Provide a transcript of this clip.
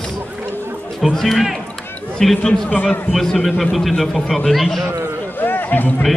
Donc si les Toons Parade pourraient se mettre à côté de la fanfare d'Aniche, s'il vous plaît.